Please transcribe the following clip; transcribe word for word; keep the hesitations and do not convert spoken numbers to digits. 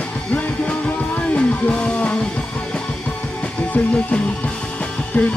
Reggae Rider.